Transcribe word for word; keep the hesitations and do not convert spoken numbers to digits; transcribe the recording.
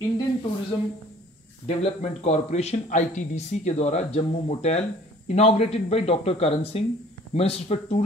Indian Tourism Development Corporation I T D C के द्वारा Jammu Motel inaugurated by Doctor Karan Singh, Minister for Tourism.